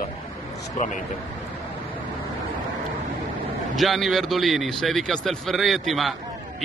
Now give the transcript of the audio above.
Sicuramente. Gianni Verdolini, sei di Castelferretti, ma